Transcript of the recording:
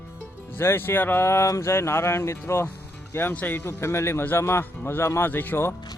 જય સિયારામ, જય નારાયણ. મિત્રો, કેમ છે યુટ્યુબ ફેમિલી? મજામાં? મજામાં જશો.